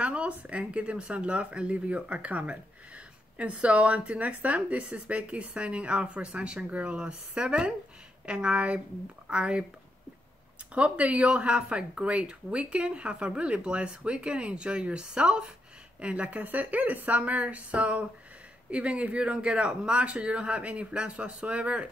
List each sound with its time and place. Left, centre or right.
0.0 s speech: centre
10.7 s speech: centre